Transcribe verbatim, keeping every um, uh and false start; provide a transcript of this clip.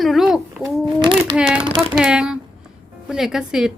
หนูลูกอุ้ยแพงก็แพง คุณเอกสิทธิ์